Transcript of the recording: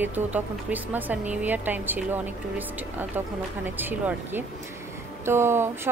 যেহেতু তখন ক্রিসমাস আর new year time ছিল, অনেক টুরিস্ট তখন ওখানে ছিল আর কি। তো।